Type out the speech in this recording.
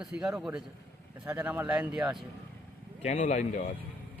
স্বীকারও করেছে স্যার আমার লাইন দেওয়া আছে। কেন লাইন দেওয়া আছে?